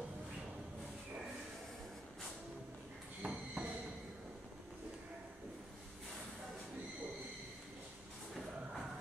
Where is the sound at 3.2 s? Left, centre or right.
Right.